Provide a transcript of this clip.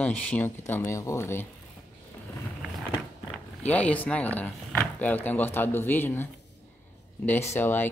Ganchinho aqui também, eu vou ver. E é isso, né, galera? Espero que tenham gostado do vídeo, né? Deixe seu like.